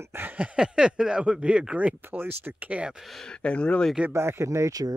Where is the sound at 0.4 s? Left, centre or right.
Centre.